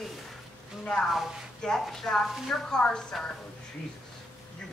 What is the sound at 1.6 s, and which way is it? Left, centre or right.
Speech, centre.